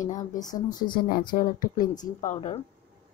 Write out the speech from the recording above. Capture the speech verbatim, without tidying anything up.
না, বেসন হচ্ছে যে ন্যাচারাল একটা ক্লিনজিং পাউডার।